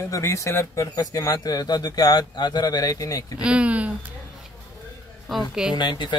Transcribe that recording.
ಅದು ರೀಸೆಲರ್ ಪರ್ಪಸ್ಗೆ ಮಾತ್ರ ಇರುತ್ತೆ. ಅದಕ್ಕೆ ಆ ಥರ ವೆರೈಟಿನೇ ಇಕ್ಕಿದ್ದೀವಿ. 295.